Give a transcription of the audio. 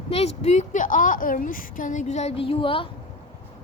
Neyse, büyük bir ağ örmüş. Kendine güzel bir yuva.